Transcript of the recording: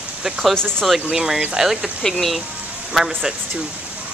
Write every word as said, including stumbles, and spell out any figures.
The closest to like lemurs. I like the pygmy marmosets too.